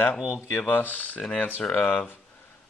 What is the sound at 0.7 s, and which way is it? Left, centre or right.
Speech, left.